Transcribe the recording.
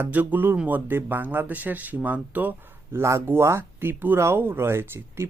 রাজ্যগুলোর মধ্যে বাংলাদেশের সীমান্ত লাগোয়া ত্রিপুরাও রয়েছে।